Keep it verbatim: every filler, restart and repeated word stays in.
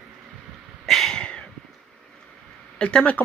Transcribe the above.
El tema es